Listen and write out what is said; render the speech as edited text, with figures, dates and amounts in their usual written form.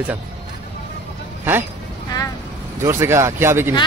चल हैं? हाँ। जोर से कहा क्या भी कि नहीं?